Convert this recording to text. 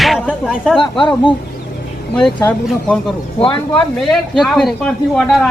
Licence. બરાબર, હું એક સાહેબને ફોન કરું. ફોન બોન મેલ. આ એક ફેરે. ઉપરથી ઓર્ડર.